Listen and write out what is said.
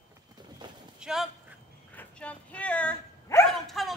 Jump, jump here. Tunnel, tunnel.